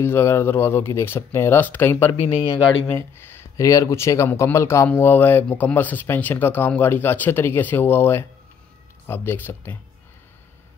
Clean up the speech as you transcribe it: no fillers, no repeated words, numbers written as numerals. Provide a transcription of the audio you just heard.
वगैरह दरवाज़ों की देख सकते हैं। रस्ट कहीं पर भी नहीं है गाड़ी में। रियर गुच्छे का मुकम्मल काम हुआ हुआ है, मुकम्मल सस्पेंशन का काम गाड़ी का अच्छे तरीके से हुआ हुआ है, आप देख सकते हैं।